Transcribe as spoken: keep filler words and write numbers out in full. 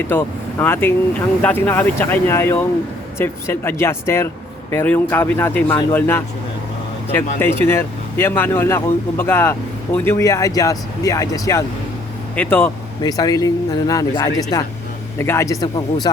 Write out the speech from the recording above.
Ito, ang ating, ang dating nakabit sa kanya yung self, self-adjuster. Pero yung kabit natin, manual na. Self-tensioner. Yan, manual na. Kung, kumbaga, kung hindi mo i-adjust, hindi i-adjust yan. Ito, may sariling ano na, nag-a-adjust na. Nag-a-adjust ng pangkusa.